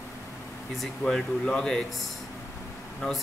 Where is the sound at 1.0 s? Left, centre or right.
Centre.